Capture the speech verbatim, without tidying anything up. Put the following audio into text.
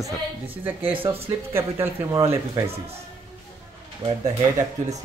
This is a case of slipped capital femoral epiphysis, where the head actually